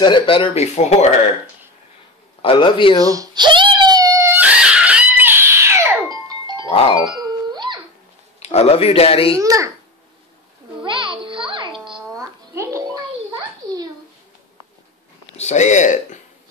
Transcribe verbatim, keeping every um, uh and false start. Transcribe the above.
Said it better before. I love you. Wow. I love you, Daddy. Red heart. I love you. Say it.